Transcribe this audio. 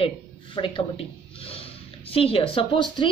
For a committee. See here, suppose 3